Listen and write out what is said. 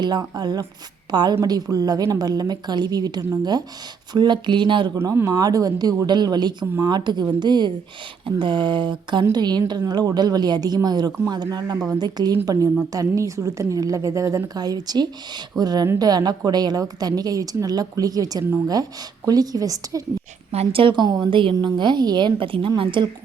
எல்லாம் பால் மடி ஃபுல்லாகவே நம்ம எல்லாமே கழுவி விட்டுறணுங்க. ஃபுல்லாக க்ளீனாக இருக்கணும். மாடு வந்து உடல் வலிக்கும். மாட்டுக்கு வந்து அந்த கன்று ஈன்றதுனால உடல் வலி அதிகமாக இருக்கும். அதனால் நம்ம வந்து க்ளீன் பண்ணிடணும். தண்ணி சுடு தண்ணி நல்லா வெத வெதன்னு காய வச்சு ஒரு 2 அணக்குடை அளவுக்கு தண்ணி காய வச்சு நல்லா குளிக்க வச்சிடணுங்க. குளிக்க வச்சுட்டு மஞ்சள் குங்குமம் வந்து இடணுங்க. ஏன்னு பார்த்தீங்கன்னா மஞ்சள்.